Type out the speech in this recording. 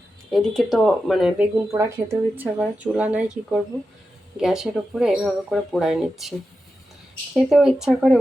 এদিকে তো মানে বেগুন পোড়া খেতেও ইচ্ছা করে, চুলা নাই কি করব, গ্যাসের ওপরে এভাবে করে পোড়ায় নিচ্ছি, খেতেও ইচ্ছা করে।